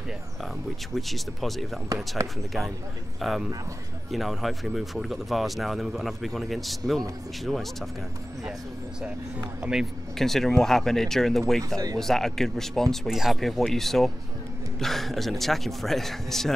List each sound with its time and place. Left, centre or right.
0.9 s speech: centre
1.9 s speech: right
3.2 s speech: centre
9.6 s speech: centre
10.1 s speech: centre